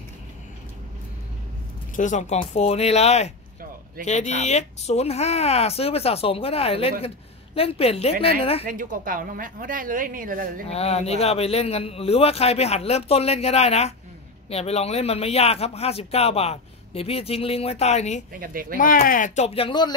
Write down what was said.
ซื้อสองกล่องโฟนี่เลย ก็เล่น KDX 05 ซื้อไปสะสมก็ได้เล่นกันเล่นเปลี่ยน deck เล่นนะ เล่นยุคเก่าๆบ้างไหมอ๋อได้เลยนี่เราเล่น นี่ก็ไปเล่นกัน หรือว่าใครไปหัดเริ่มต้นเล่นก็ได้นะ เนี่ยไปลองเล่นมันไม่ยากครับ 59 บาท เดี๋ยวพี่ทิ้งลิงก์ไว้ใต้นี้ เล่นกับเด็กเล่น แม่จบอย่างรวดเร็ว